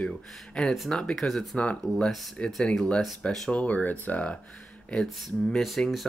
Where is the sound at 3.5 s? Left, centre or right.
Left.